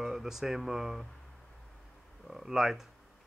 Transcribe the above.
the same light.